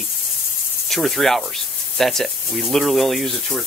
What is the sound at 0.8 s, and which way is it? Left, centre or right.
Speech, centre.